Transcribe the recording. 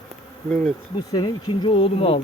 Evet. Bu sene ikinci oğlumu aldım.